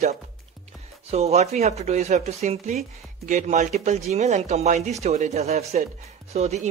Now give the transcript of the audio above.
Up. So what we have to do is we have to simply get multiple Gmail and combine the storage, as I have said. So the